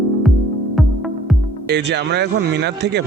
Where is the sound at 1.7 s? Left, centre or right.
Right.